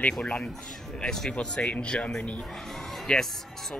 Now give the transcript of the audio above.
Legoland, as we would say in Germany. Yes, so.